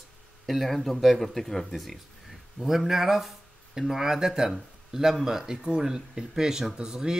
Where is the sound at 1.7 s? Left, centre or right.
Centre.